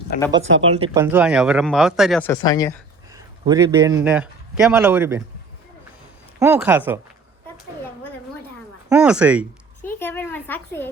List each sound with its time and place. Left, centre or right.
0.1 s speech: left
0.8 s speech: centre
2.3 s speech: centre
3.4 s a man's voice: centre
6.4 s a man's voice: centre
8.9 s speech: centre
10.0 s a woman's voice: centre